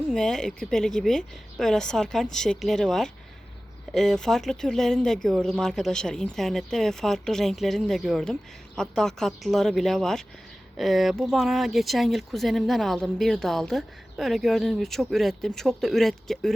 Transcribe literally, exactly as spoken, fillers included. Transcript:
Ve küpeli gibi böyle sarkan çiçekleri var. E, farklı türlerini de gördüm arkadaşlar internette ve farklı renklerini de gördüm. Hatta katlıları bile var. E, bu bana geçen yıl kuzenimden aldım, bir daldı. Böyle gördüğünüz gibi çok ürettim. Çok da üret,